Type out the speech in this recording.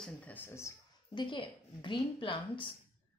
Synthesis. देखिए, green plants.